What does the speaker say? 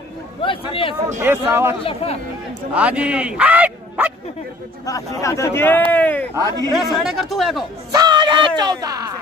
ए सावा। हाँ जी। हाँ जी। साढ़े कर तू है को। 14.5।